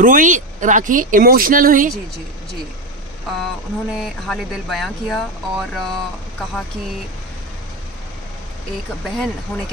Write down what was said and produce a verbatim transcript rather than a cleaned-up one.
रोई राखी, इमोशनल हुई? जी जी जी आ, उन्होंने हाल दिल बयां किया और आ, कहा कि एक बहन होने के।